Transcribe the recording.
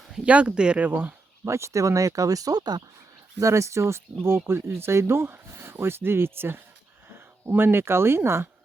Як дерево. Бачите, вона яка висока. Зараз з цього боку зайду. Ось дивіться. У мене калина.